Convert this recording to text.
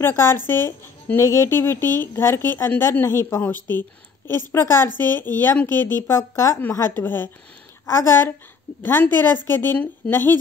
प्रकार से नेगेटिविटी घर के अंदर नहीं पहुंचती। इस प्रकार से यम के दीपक का महत्व है। अगर धनतेरस के दिन नहीं।